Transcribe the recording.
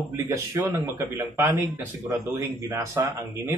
Obligasyon ng magkabilang panig na siguraduhin binasa ang minutes.